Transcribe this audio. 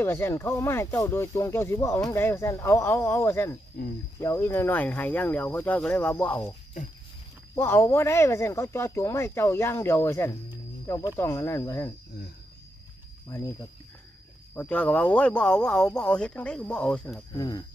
ว่าซั่น เขาเอามาให้เจ้าโดยตรง เจ้าสิบ่เอาจั่งใดว่าซั่น เอา เอา เอาว่าซั่น เดี๋ยวอีน้อยๆ ให้อย่างเดียว พ่อจ้อยก็เลยว่าบ่เอา บ่เอาบ่ได้ว่าซั่น เขาเจาะจงมาให้เจ้าอย่างเดียวว่าซั่น เจ้าบ่ต้องอันนั้นว่าซั่น มานี่ก็พ่อจ้อยก็ว่า โอ้ย บ่เอา บ่เอา บ่เอา เฮ็ดจั่งใดก็บ่เอาซั่นล่ะ